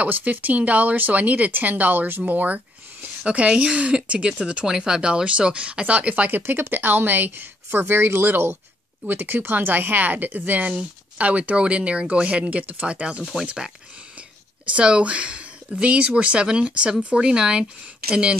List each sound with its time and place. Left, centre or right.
0.0 s speech: right
3.3 s speech: right
6.4 s a woman's voice: right
10.7 s speech: right
13.2 s speech: centre
14.7 s speech: right